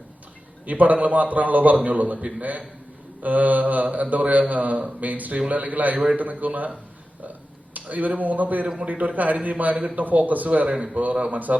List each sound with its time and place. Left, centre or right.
0.6 s a man's voice: right